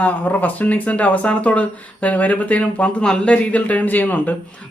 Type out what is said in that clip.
അവരുടെ ഫസ്റ്റ് ഇന്നിങ്സിന്റെ അവസാനത്തോട് വരുമ്പോഴത്തേനും പന്ത് നല്ല രീതിയിൽ ടേൺ ചെയ്യുന്നുണ്ട്.